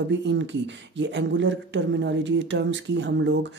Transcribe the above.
अभी इनकी ये angular terminology terms की हम लोग।